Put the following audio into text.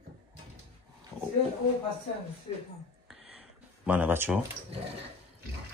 Мана, бачаҳо.